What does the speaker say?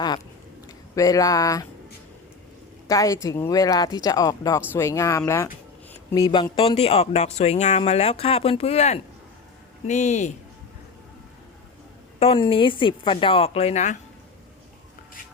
บ เวลา ใกล้ถึงเวลาที่จะออกดอกสวยงามแล้ว มีบางต้นที่ออกดอกสวยงามมาแล้วค่ะเพื่อนๆ นี่ ต้นนี้10 ฝาดอกเลยนะ